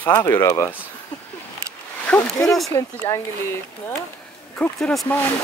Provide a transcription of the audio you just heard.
Safari oder was? Guck dir das künstlich angelegt, ne? Guck dir das mal an.